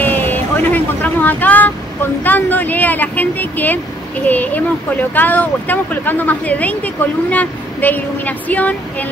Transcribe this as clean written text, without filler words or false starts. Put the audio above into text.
Hoy nos encontramos acá contándole a la gente que hemos colocado o estamos colocando más de 20 columnas de iluminación en